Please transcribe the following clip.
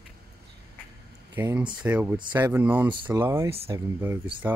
Again, sealed with 7 Monster Lie, 7 Burger Star.